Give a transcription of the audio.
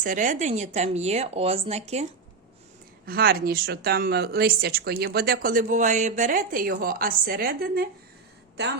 Всередині там є ознаки гарні, що там листячко є, бо деколи буває, берете його, а зсередини там.